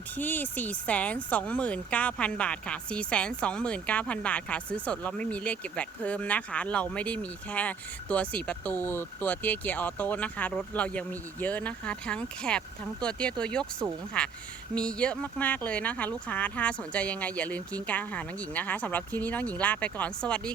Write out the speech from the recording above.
ที่ 429,000 บาทค่ะ 429,000 บาทค่ะ ซื้อสดเราไม่มีเรียกเก็บแวตเพิ่มนะคะ เราไม่ได้มีแค่ตัว 4 ประตูตัวเตี้ยเกียร์ออโต้นะคะ รถเรายังมีอีกเยอะนะคะ ทั้งแคปทั้งตัวเตี้ยตัวยกสูงค่ะ มีเยอะมากๆเลยนะคะ ลูกค้าถ้าสนใจยังไงอย่าลืมกิ้งก้างหาน้องหญิงนะคะสำหรับคลิปนี้น้องหญิงลาไปก่อนสวัสดี